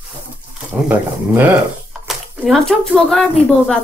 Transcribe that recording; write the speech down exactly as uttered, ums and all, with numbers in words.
I'm making a mess. You know, I've talked to a lot of people about.